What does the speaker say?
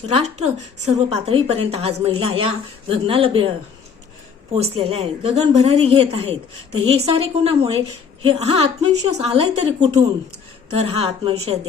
राष्ट्र सर्व पातळीपर्यंत आज महिला या गगनाला पोचलेल्या आहेत, गगन भरारी घेत आहेत. तर हे सारे कोणामुळे? हा आत्मविश्वास आलाय तरी कुठून? तर हा आत्मविश्वास.